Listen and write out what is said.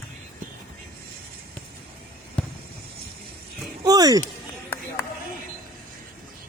Uy!